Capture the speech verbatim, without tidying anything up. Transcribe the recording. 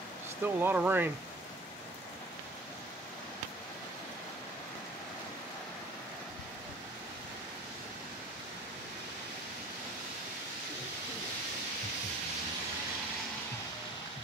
Still a lot of rain.